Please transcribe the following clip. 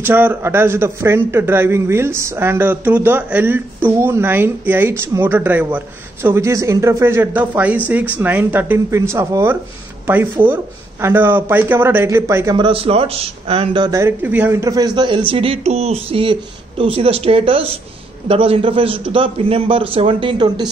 Which are attached to the front driving wheels and through the L298 motor driver, so which is interfaced at the 5, 6, 9, 13 pins of our Pi 4 and Picamera, directly Picamera slots, and directly we have interfaced the LCD to see the status that was interfaced to the pin number 17,